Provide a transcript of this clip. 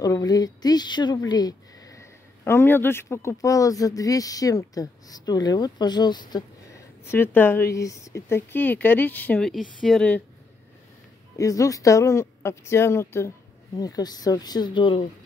Рублей. 1000 рублей. А у меня дочь покупала за 2 с чем-то стулья. Вот, пожалуйста, цвета есть. И такие, и коричневые, и серые. И с двух сторон обтянуты. Мне кажется, вообще здорово.